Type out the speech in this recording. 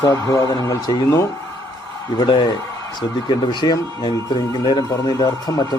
അഭിവാദനങ്ങൾ ചെയ്യുന്നു. ഇവിടെ ശ്രദ്ധിക്കേണ്ട വിഷയം, ഞാൻ ഇത്രയും നേരം പറഞ്ഞതിന്റെ അർത്ഥം മറ്റൊന്നും.